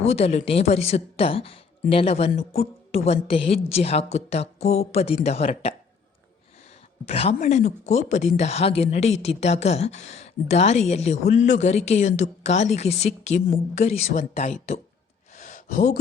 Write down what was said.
ಕೂದಲು ನೇವರಿಸುತ್ತಾ ನೆಲವನ್ನು ಕುಟ್ಟುವಂತೆ ಹೆಜ್ಜೆ ಹಾಕುತ್ತಾ ಕೋಪದಿಂದ ಹೊರಟ. ಬ್ರಾಹ್ಮಣನು ಕೋಪದಿಂದ ಹಾಗೆ ನಡೆಯುತ್ತಿದ್ದಾಗ ದಾರಿಯಲ್ಲಿ ಹುಲ್ಲುಗರಿಕೆಯೊಂದು ಕಾಲಿಗೆ ಸಿಕ್ಕಿ ಮುಗ್ಗರಿಸುವಂತಾಯಿತು. ಹೋಗು.